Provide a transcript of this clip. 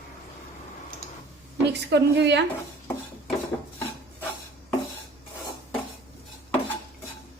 Mix करून घेऊया.